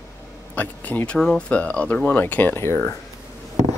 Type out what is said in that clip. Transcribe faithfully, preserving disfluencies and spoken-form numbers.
I, can you turn off the other one? I can't hear.